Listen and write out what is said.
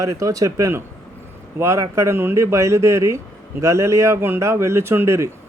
వారితో చెప్పెను. వారక్కడ నుండి బయలుదేరి గలిలయ గుండా వెళ్ళుచుండిరి.